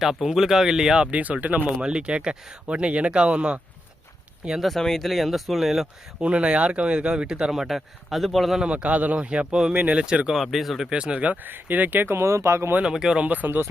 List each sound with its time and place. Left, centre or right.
0.0 s speech: centre
1.1 s speech: right
1.8 s speech: right
4.6 s speech: centre
6.1 s speech: right
7.5 s speech: centre
8.5 s speech: right
10.3 s speech: centre
10.8 s speech: right
11.4 s speech: right
12.0 s speech: right
12.8 s speech: centre
13.2 s speech: right